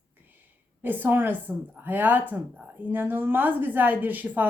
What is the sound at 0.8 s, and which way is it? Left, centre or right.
A woman's voice, right.